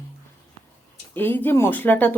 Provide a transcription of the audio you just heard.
এই যে মশলাটা।